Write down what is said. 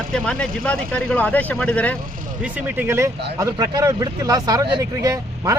ಮತ್ತೆ ಮಾನ್ಯ ಜಿಲ್ಲಾಧಿಕಾರಿಗಳು ಆದೇಶ ಮಾಡಿದ್ದಾರೆ VC ಮೀಟಿಂಗಲ್ಲಿ, ಅದ್ರ ಪ್ರಕಾರ ಬಿಡ್ತಿಲ್ಲ. ಸಾರ್ವಜನಿಕರಿಗೆ ಮಾನ.